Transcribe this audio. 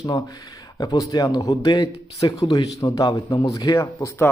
Постійно гудить, психологічно давить на мозги.